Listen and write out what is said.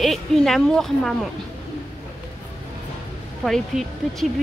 Et une amour maman. Pour les petits.